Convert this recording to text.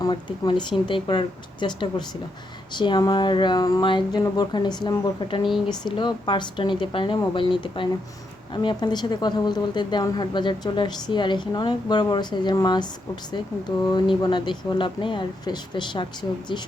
আমার থেকে মানে ছিনতাই করার চেষ্টা করছিল। সে আমার মায়ের জন্য বোরখা নিয়েছিলাম, বোরখাটা নিয়ে গেছিলো, পার্সটা নিতে পারে না, মোবাইল নিতে পারে না। আমি আপনাদের সাথে কথা বলতে বলতে দেওয়ানহাট বাজার চলে আসছি। আর এখানে অনেক বড় বড় সাইজের মাছ উঠছে, কিন্তু নিব না দেখেও লাভ নেই। আর ফ্রেশ ফ্রেশ শাক সবজি।